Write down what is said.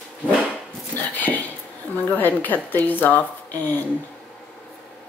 Okay, I'm gonna go ahead and cut these off and